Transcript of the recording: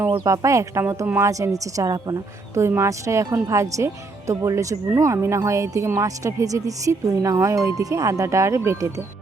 ওর পাপা একটা মতো মাছ এনেছে চারাপোনা, তো ওই মাছটাই এখন ভাজছে। তো বললো যে বুনু আমি না হয় এইদিকে মাছটা ভেজে দিচ্ছি, তুই না হয় ওইদিকে আদাটা আর বেটে দে।